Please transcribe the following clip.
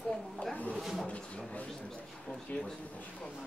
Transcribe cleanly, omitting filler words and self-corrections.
Да?